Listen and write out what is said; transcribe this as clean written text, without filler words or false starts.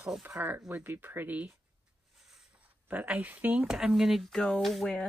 Whole part would be pretty. But I think I'm going to go with